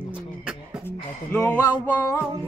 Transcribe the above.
No, I won't.